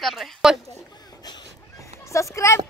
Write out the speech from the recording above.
कर रहे हैं। सब्सक्राइब।